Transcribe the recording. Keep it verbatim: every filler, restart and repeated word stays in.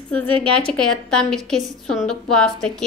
Size gerçek hayattan bir kesit sunduk bu haftaki.